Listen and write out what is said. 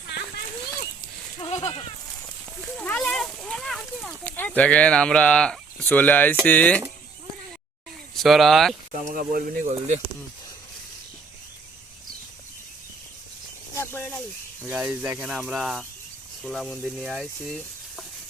দেখেন আমরা চলে আইছি সরা। আমাকে বলবি নি বল দে। গাইস দেখেন আমরা সোলা মন্দির নিয়ে আইছি।